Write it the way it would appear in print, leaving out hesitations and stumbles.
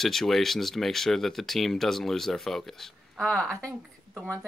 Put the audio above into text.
Situations to make sure that the team doesn't lose their focus? I think the one thing